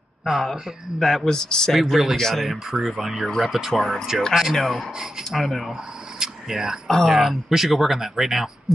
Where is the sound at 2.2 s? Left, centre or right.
Centre.